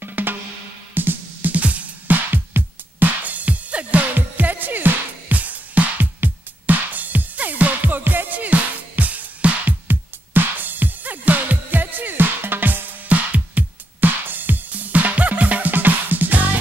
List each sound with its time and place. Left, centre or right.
0.0 s music: right